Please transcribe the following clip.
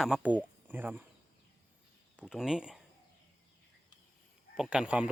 มาปลูกนี่ครับ ปลูกตรงนี้ ป้องกันความ